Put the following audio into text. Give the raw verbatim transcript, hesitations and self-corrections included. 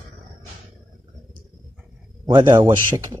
وهذا هو الشكل